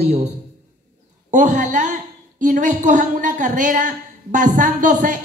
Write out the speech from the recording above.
Dios. Ojalá y no escojan una carrera basándose